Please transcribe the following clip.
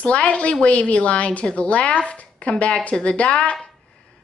Slightly wavy line to the left, come back to the dot.